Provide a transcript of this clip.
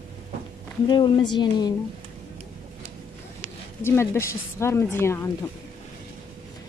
مراول مزيانين، ديما تبش الصغار مزيان عندهم.